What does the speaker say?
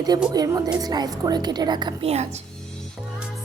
দেবো এর মধ্যে স্লাইস করে কেটে রাখা পেঁয়াজ।